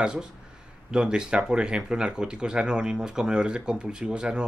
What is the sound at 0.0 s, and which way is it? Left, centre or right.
Speech, centre.